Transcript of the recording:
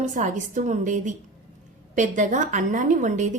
సాగిస్తూ ఉండేది. పెద్దగా అన్నాన్ని వండేది.